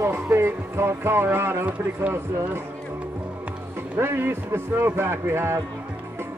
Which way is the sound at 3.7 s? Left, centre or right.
Right.